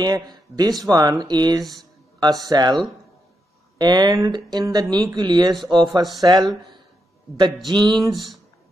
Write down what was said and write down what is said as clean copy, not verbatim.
This one is a cell, and in the nucleus of a cell the genes